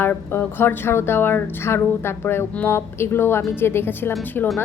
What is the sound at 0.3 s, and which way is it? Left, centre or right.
Speech, left.